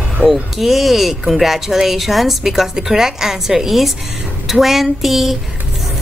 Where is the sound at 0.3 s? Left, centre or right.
Centre.